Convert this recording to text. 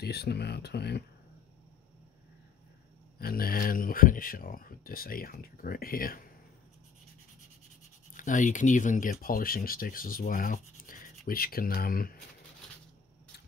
Decent amount of time. And then we'll finish it off with this 800 grit here. Now you can even get polishing sticks as well, which can